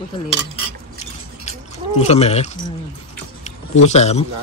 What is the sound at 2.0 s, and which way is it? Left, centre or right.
Speech, centre.